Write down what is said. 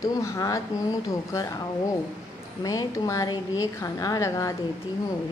तुम हाथ मुंह धोकर आओ, मैं तुम्हारे लिए खाना लगा देती हूँ.